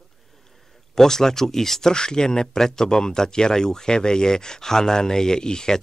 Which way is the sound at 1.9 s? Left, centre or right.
Left.